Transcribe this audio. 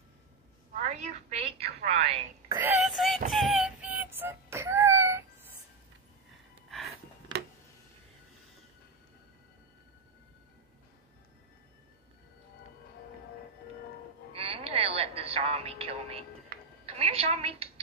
Why are you fake crying? Cause I didn't beat the curse. I'm gonna let the zombie kill me. Come here, zombie.